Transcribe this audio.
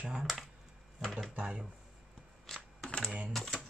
Siya. Dagdag tayo. Then,